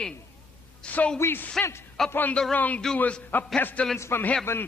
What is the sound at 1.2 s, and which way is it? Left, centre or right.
Speech, left.